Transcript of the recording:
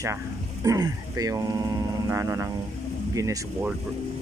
Siya. Ito yung ano ng Guinness World.